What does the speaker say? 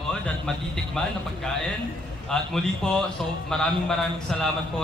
At matitikman na pagkain. At muli po, so maraming maraming salamat po.